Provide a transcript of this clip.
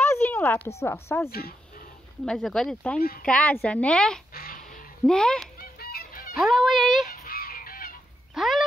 Sozinho lá, pessoal, sozinho. Mas agora ele tá em casa, né? Né? Fala oi aí. Fala.